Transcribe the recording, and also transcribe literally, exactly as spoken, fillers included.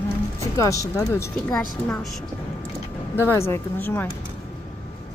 Фигаша, да, дочь? Фигаша наша. Давай, зайка, нажимай.